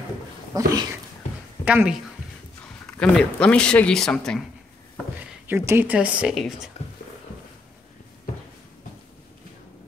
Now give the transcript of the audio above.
Gumby, let me show you something. Your data is saved.